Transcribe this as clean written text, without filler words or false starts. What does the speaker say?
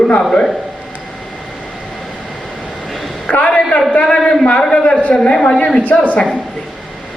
आलोय. कार्यकर्त्यांना मी मार्गदर्शन नाही, माझे विचार सांगितले.